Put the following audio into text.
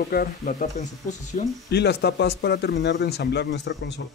Colocar la tapa en su posición y las tapas para terminar de ensamblar nuestra consola.